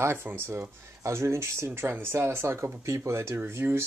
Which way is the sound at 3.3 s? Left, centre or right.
Right.